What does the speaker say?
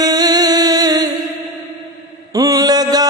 लगा।